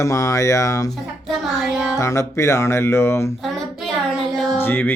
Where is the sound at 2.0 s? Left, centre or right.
Left.